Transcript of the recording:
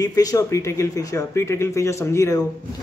Deep fascia और प्रीट्रेकियल fascia. प्रीट्रेकियल fascia समझ ही रहे हो।